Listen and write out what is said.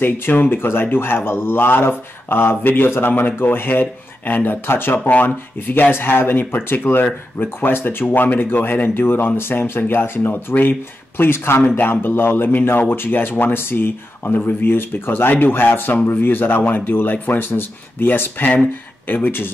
Stay tuned because I do have a lot of videos that I'm going to go ahead and touch up on. If you guys have any particular requests that you want me to go ahead and do it on the Samsung Galaxy Note 3, please comment down below. Let me know what you guys want to see on the reviews, because I do have some reviews that I want to do, like for instance the S Pen, which is